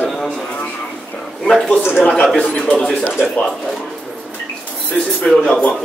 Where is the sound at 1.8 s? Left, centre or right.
Left.